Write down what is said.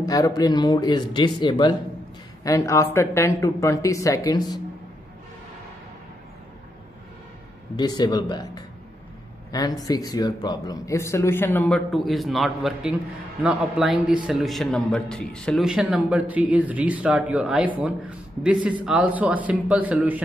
Aeroplane mode is disabled, and after 10 to 20 seconds disable back and fix your problem. If solution number 2 is not working, now applying the solution number 3. Solution number 3 is restart your iPhone. This is also a simple solution.